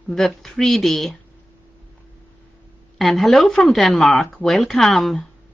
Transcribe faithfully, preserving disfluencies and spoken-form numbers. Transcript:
The three D. And hello from Denmark. Welcome.